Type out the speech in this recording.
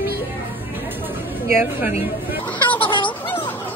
Yes, honey.